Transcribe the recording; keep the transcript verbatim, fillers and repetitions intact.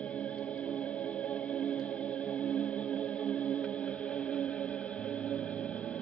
(no speech)